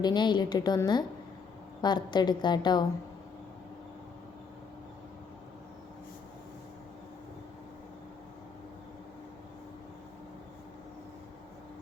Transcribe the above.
അതിലിട്ടിട്ടൊന്ന് വറുത്തെടുക്കാം കേട്ടോ.